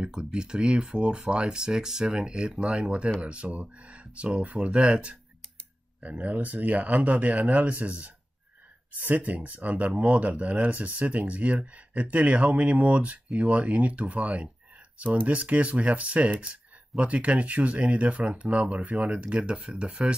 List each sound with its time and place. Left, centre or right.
0.0 s speech: centre